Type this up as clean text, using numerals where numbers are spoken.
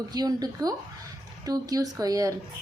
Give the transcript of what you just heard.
Q into Q, 2q square.